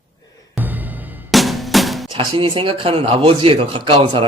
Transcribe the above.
자신이 생각하는 아버지에 더 가까운 사람.